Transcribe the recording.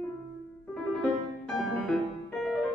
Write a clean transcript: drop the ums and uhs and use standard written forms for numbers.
(no speech)